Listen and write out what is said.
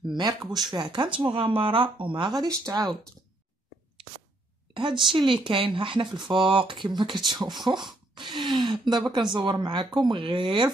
ما يركبوش فيها. كانت مغامرة وما غاديش تعاود. هاد الشيء اللي كاين. ها حنا في الفوق كما كتشوفوا. دابا كنصور معكم غير.